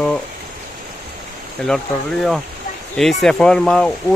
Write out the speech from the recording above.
El otro río y se forma